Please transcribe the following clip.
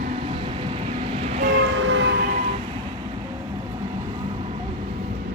(no speech)